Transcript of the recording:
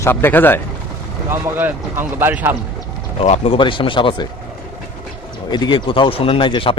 সাপ দেখা যায়? আমাকে বাড়ির সামনে। ও, আপনাদের বাড়ির সামনে সাপ আছে? ও, এদিকে কোথাও শোনেন নাই যে সাপ?